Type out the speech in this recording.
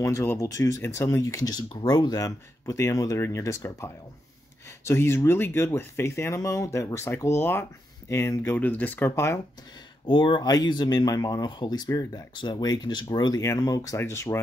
1s or level 2s, and suddenly you can just grow them with the Aniimo that are in your discard pile. So he's really good with Faith Aniimo that recycle a lot and go to the discard pile. Or I use them in my mono Holy Spirit deck, so that way you can just grow the Aniimo, because I just run